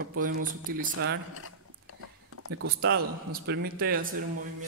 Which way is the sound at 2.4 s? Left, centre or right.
Right.